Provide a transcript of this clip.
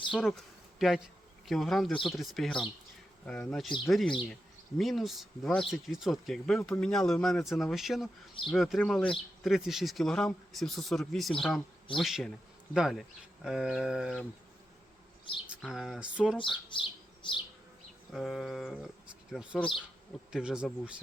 45 кг 935 грам. Значить, дорівнює мінус 20%. Якби ви поміняли у мене це на вощину, ви отримали 36 кг 748 грам вощини. Далі. 40. Скільки там 40? От ти вже забувся.